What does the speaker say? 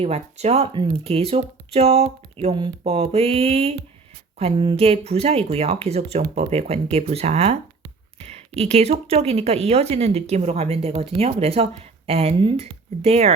왔죠? 계속적 용법의 관계부사이고요. 계속적용법의 관계부사. 이 계속적이니까 이어지는 느낌으로 가면 되거든요. 그래서 and there.